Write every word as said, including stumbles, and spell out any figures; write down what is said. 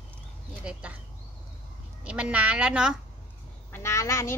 นี่เลยจ้ะ นี่มันนานแล้วเนาะ มันนานแล้วอันนี้